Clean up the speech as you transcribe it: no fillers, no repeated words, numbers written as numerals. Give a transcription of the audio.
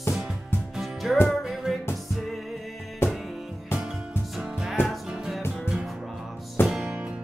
To jury rig the city, so paths will never cross.